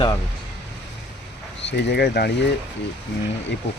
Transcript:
হবে। সেই জায়গায় দাঁড়িয়ে এই।